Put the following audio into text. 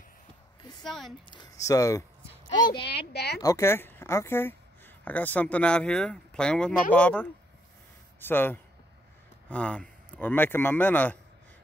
The sun. So. Oh, Dad. Okay. I got something out here playing with my bobber. So, we're making my minnow.